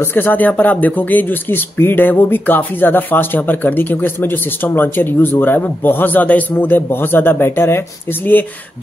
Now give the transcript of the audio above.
उसके साथ यहाँ पर आप देखोगे जो इसकी स्पीड है वो भी काफी ज्यादा फास्ट यहाँ पर कर दी, क्योंकि इसमें जो system launcher use हो रहा है वो बहुत ज्यादा स्मूथ है, बहुत ज्यादा बेटर है। इसलिए।